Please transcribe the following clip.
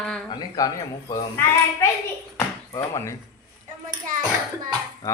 అన్నీ కానీ అమ్మ పోదాం. అయిపోయింది. పోదాం అన్నీ.